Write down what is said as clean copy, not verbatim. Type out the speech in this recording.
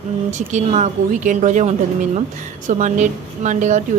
Chicken మాకు weekend రోజే ఉంటుంది minimum. So Monday కాదు.